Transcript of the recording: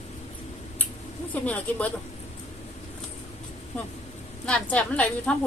ไม่ใช่มีอะไรกินเบิร์ดหรอ น้ำแซ่บมันไหลอยู่ทั้ง